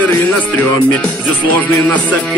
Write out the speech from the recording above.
На стреме, где сложный на.